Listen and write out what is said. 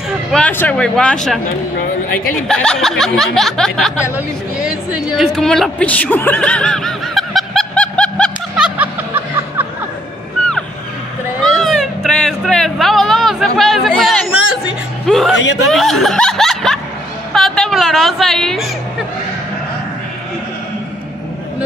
Guacha, güey, guacha. No, no, hay que limpiarlo porque no mames. Ahí está. Ya lo limpié, señor. Es como la pichula. Tres. Tres, tres. Vamos, vamos, se puede, se puede. Más, sí. Ella está Está temblorosa ahí.